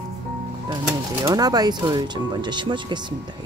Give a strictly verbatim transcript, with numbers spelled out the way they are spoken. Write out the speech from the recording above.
그 다음에 이제 연화바이솔 좀 먼저 심어주겠습니다.